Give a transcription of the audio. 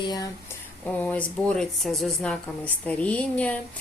Ось, бореться з ознаками старіння.